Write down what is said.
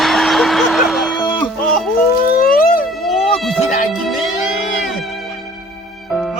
โอ้โห โอ้ย กูเสียดายกินนี่